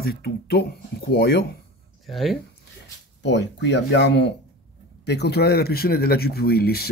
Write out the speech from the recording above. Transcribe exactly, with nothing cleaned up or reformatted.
Tutto in cuoio. Ok. Poi qui abbiamo per controllare la pressione della Jeep Willys.